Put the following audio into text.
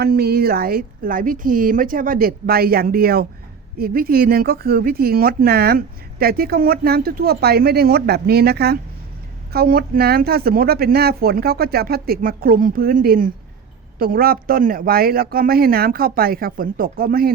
มันมีหลายหลายวิธีไม่ใช่ว่าเด็ดใบอย่างเดียว อีกวิธีหนึ่งก็คือวิธีงดน้ำแต่ที่เขางดน้ำทั่วๆไปไม่ได้งดแบบนี้นะคะ เขางดน้ำถ้าสมมติว่าเป็นหน้าฝนเขาก็จะพลาสติกมาคลุมพื้นดิน ตรงรอบต้นเนี่ยไว้แล้วก็ไม่ให้น้ำเข้าไปค่ะ ฝนตกก็ไม่ให้